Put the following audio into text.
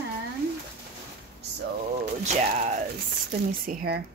So jazzed. Let me see here.